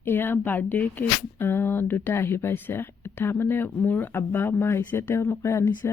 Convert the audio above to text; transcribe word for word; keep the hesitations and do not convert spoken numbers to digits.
এয়া birthday cake দুটা আহি পাইছে। এটা মানে মোৰ আব্বা আম্মা আহিছে, তেওঁলোকে আনিছে।